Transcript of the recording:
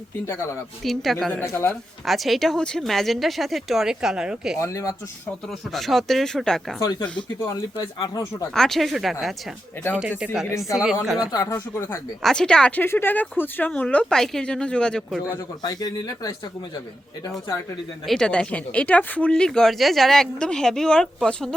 তিনটা কালার আপু। তিনটা colour. Colour. আচ্ছা, এটা হচ্ছে ম্যাজেন্টার সাথে টরে colour, ওকে। অনলি মাত্র 1700 টাকা। 1700 টাকা। সরি সরি, দুঃখিত, অনলি প্রাইস 1800 টাকা। 1800 টাকা, আচ্ছা। এটা হচ্ছে sea green colour, only মাত্র 1800 করে থাকবে। আচ্ছা, এটা 1800 টাকা খুচরা মূল্য, পাইকারির জন্য যোগাযোগ করবেন। যোগাযোগ করুন, পাইকারি নিলে প্রাইসটা কমে যাবে। এটা হচ্ছে আরেকটা ডিজাইন। এটা দেখেন, এটা ফুললি গর্জিয়াস, যারা একদম হেভি ওয়ার্ক পছন্দ।